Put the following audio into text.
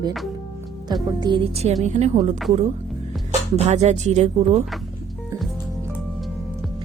তারপর দিয়ে দিচ্ছি আমি এখানে হলুদ গুঁড়ো, ভাজা জিরে গুঁড়ো।